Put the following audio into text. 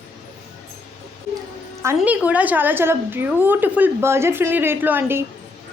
అన్నీ కూడా చాలా చాలా beautiful budget friendly రేట్లో అండి.